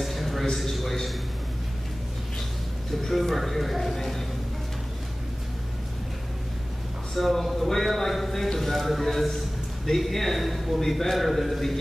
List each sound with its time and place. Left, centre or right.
0.0 s a sound: centre
3.0 s speech: centre
7.2 s speech: centre